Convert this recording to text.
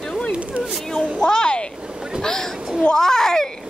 Doing to me? Why? Why?